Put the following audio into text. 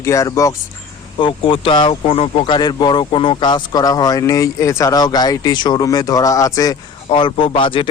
Gearbox ও কোথাও কোনো প্রকারের বড় কোনো কাজ করা হয়নি। এছাড়াও গাড়িটি শোরুমে ধরা আছে। অল্প বাজেটে।